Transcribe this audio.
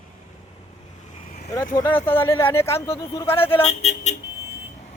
एवढा छोटा रस्ता झालेला आहे आणि हे काम अजून सुरू का नाही केलं?